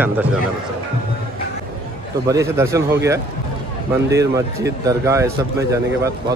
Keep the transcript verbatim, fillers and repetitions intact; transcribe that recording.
अंदर से जाना पड़ता है। तो बढ़िया से दर्शन हो गया है। मंदिर, मस्जिद, दरगाह, ये सब में जाने के बाद बहुत।